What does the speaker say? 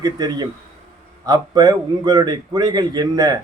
தெரியும். அப்போ உங்களுடைய குறைகள் என்ன?